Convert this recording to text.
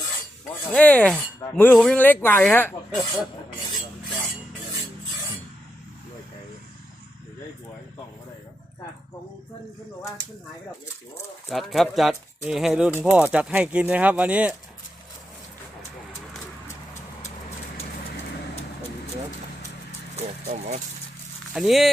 นี่มือผมยังเล็กกว่าอีกฮะ ค่ะของเพื่อนเพื่อนบอกว่าเพื่อนหายไปแล้ว จัดครับจัดนี่ให้รุ่นพ่อจัดให้กินนะครับ วันนี้ ต้มเหรอ อันนี้